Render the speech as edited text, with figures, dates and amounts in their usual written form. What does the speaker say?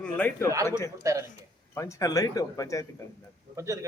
Light. ಯಾರು ಬಿಡ್ತಾರ ನಿಂಗೆ? ಲೈಟ್ ಪಂಚಾಯತಿ. ಪಂಚಾಯತ್.